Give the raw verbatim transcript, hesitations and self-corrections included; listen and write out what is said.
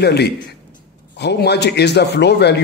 Similarly, how much is the flow value?